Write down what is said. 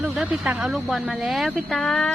ลูกเด้อพี่ตังเอาลูกบอลมาแล้วพี่ตัง